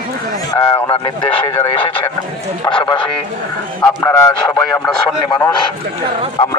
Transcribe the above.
ওনার নির্দেশে যারা এসেছেন, পাশাপাশি আপনারা সবাই, আমরা সুন্নি মানুষ, আমরা।